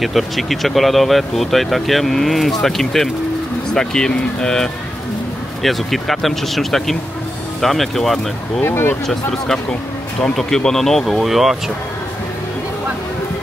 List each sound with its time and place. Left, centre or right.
0.0 s speech: centre
8.6 s speech: left
9.0 s speech: centre